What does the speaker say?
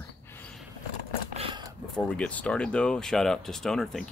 Before we get started though, shout out to Stoner. Thank